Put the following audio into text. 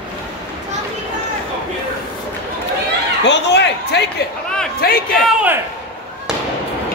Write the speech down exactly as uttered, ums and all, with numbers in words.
Go all the way. Take it. Come on. Take it. Going.